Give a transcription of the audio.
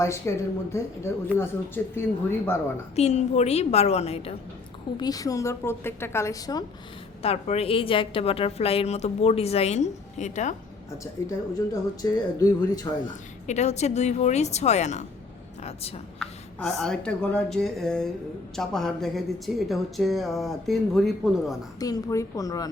22 ক্যারেটের মধ্যে এটার ওজন আছে হচ্ছে 3 ভরি 12 আনা। 3 ভরি 12 আনা। এটা খুবই সুন্দর প্রত্যেকটা কালেকশন। তারপরে এই যে একটা বাটারফ্লাইয়ের মতো বো ডিজাইন এটা। আচ্ছা, এটার ওজনটা হচ্ছে 2 ভরি 6 আনা। এটা হচ্ছে 2 ভরি 6 আনা। আচ্ছা। আর আরেকটা গলার যে চাপা হার দেখাই দিচ্ছি, এটা হচ্ছে 3 ভরি 15 আনা। 3 ভরি 15 আনা।